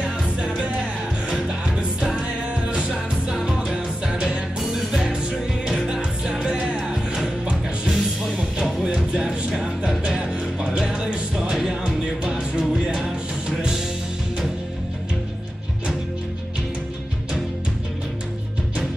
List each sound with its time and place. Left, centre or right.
0.0 s music: right